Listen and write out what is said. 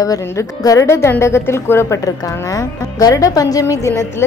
என்று கருட தண்டகத்தில் கூறப்பட்டிருக்காங்க. கருட பஞ்சமி தினத்துல